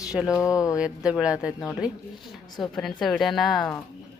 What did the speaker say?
ಚಲೋ ಎದ್ದು ಬೀಳತೈತೆ ನೋಡ್ರಿ. ಸೊ ಫ್ರೆಂಡ್ಸ, ವಿಡಿಯೋನ.